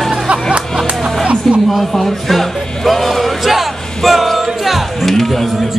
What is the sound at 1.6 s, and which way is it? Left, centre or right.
Music, centre.